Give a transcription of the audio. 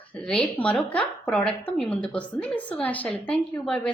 రేపు మరొక ప్రోడక్ట్తో మీ ముందుకు వస్తుంది మీ సుగుణశాలి. Thank you, bye bye.